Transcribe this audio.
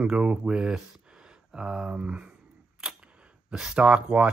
Go with the stock watch.